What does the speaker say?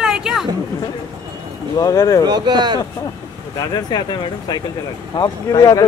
है क्या? ब्लॉगर है वो। ब्लॉगर। दादर से आता है मैडम, साइकिल चला के। आपके लिए आता।